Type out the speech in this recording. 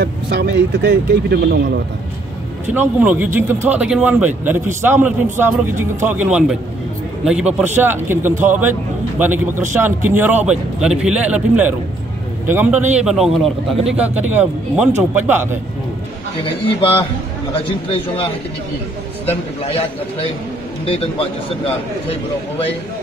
Sam ïa ito kaei phi don ban ong halor kata? Phin ong kumno, ki jingkynthoh te kin wan beit. Lada phi sam, lada phim sam ruh ki jingkynthoh kin wan beit. Na kiba pyrshah kin kynthoh beit, bad na kiba kyrshan kin ïaroh beit. Lada phi leh, lada phim leh ruh. Te ngam don ei ei ban ong halor kata. Ka dei ka mon jong u paidbah te. Te nga i ba ha ka jingtrei jong nga ha kine ki snem kiba la ïaid nga trei, ym dei tang Bah Jason, nga trei baroh kawei.